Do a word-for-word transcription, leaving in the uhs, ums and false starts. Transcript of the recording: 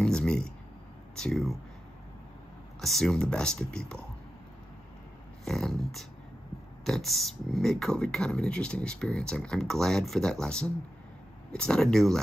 Me to assume the best of people. And that's made COVID kind of an interesting experience. I'm, I'm glad for that lesson. It's not a new lesson.